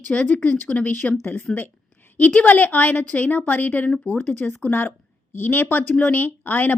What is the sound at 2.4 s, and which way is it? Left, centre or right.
A woman's voice, left.